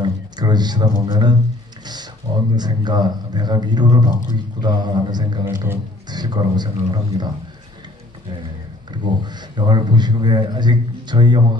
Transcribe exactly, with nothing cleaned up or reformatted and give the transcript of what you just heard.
그러시다 보면은 어느샌가 내가 위로를 받고 있구나라는 생각을 또 드실 거라고 생각을 합니다. 예, 그리고 영화를 보신 후에 아직 저희 영화가.